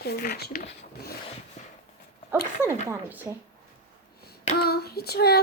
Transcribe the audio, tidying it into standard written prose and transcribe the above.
Olduğu için. Okusana bir tane bir şey. Aa, hiç hayal.